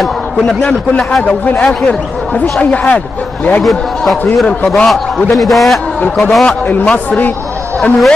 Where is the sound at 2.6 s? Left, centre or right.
Left.